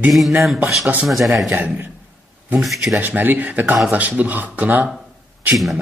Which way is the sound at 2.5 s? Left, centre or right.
Centre.